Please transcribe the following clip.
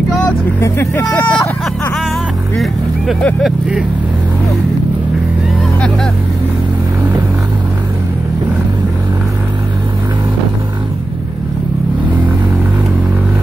God!